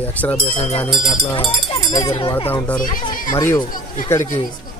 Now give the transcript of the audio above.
అక్షరాభ్యాసం కానీ అట్లా దగ్గరకు వాడుతూ ఉంటారు. మరియు ఇక్కడికి.